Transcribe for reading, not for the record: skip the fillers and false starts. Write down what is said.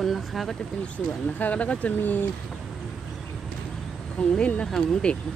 นะคะก็จะเป็นสวนนะคะ แล้วก็จะมี ของเล่นนะคะของเด็ก